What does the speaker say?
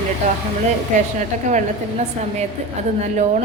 കേട്ടോ. നമ്മൾ കാഷ്നട്ടൊക്കെ വെള്ളത്തിടുന്ന സമയത്ത് അത് നല്ലോണം.